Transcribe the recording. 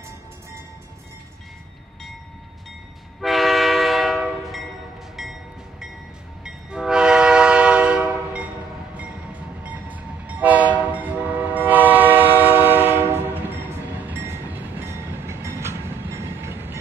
(no speech)